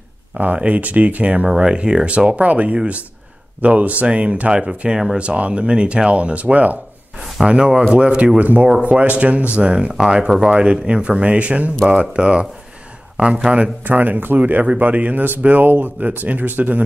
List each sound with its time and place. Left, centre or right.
0.6 s speech: right
7.4 s a man's voice: centre
13.8 s a man's voice: right